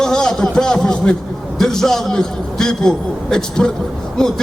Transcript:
Багато пафосних державних типу.